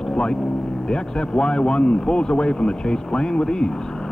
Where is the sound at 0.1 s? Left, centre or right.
Centre.